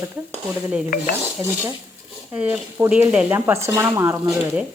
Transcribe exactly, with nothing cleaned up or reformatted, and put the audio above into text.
കൂടുതൽ എരിവിടാം. എന്നിട്ട് പൊടികളുടെ എല്ലാം പച്ചമണം മാറുന്നത് വരെ.